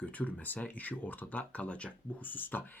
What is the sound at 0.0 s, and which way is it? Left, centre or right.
Speech, left.